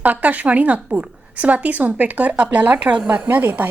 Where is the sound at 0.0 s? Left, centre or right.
Right.